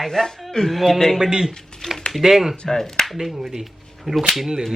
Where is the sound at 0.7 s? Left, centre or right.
Centre.